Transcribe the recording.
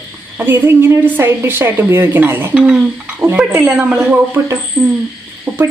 അത് ഇത് ഇങ്ങനെ ഒരു സൈഡ് ഡിഷായിട്ട് ഉപയോഗിക്കണല്ലേ. ഉപ്പിട്ടില്ലേ നമ്മള്? ഉപ്പിട്ടു. ഉപ്പിട്ട്.